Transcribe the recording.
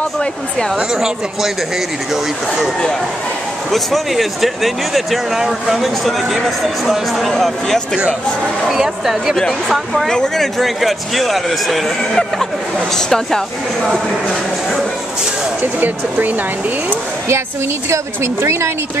All the way from Seattle. That's Then they're hopping a plane to Haiti to go eat the food. Yeah. What's funny is they knew that Darren and I were coming, so they gave us these nice little Fiesta cups. Fiesta. Do you have a theme song for it? No, we're going to drink tequila out of this later. Shh, don't tell. Do you have to get it to 390? Yeah, so we need to go between 390,